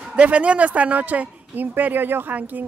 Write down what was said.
Defendiendo esta noche Imperio Johan King.